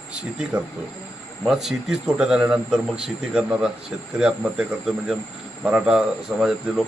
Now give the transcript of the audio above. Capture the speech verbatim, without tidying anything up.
शेती करतो. मग शेतीच तोट्यात आल्यानंतर मग शेती करणारा शेतकरी आत्महत्या करतोय, म्हणजे मराठा समाजातले लोक.